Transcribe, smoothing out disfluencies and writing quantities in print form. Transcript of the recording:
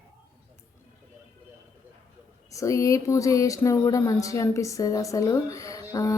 So ఏ పూజ చేసినా కూడా మంచిగా అనిపిస్తుంది అసలు.